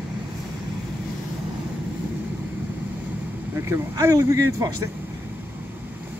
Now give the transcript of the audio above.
Ik heb hem eigenlijk verkeerd vast, hè.